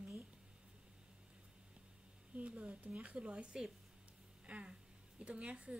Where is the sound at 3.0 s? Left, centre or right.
Right.